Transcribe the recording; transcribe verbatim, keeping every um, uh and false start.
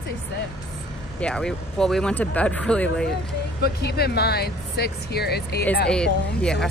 Say six. Yeah, we well we went to bed really late. But keep in mind, six here is eight at It's eight, home. Yeah. So.